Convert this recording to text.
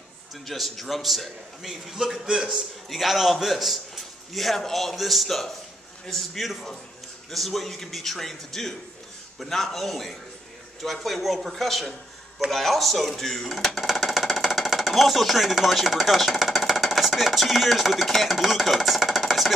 Than just drum set. I mean, if you look at this, you got all this. You have all this stuff. This is beautiful. This is what you can be trained to do. But not only do I play world percussion, but I'm also trained in marching percussion. I spent 2 years with the Canton Bluecoats. I spent